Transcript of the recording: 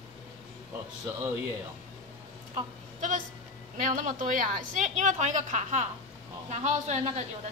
哦，12页哦。哦，这个是没有那么多呀，是因为同一个卡号，然后所以那个有的。